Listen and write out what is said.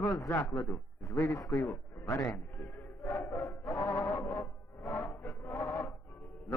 Закладу з вивіскою «Вареники».